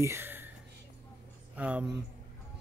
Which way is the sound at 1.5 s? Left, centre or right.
Centre.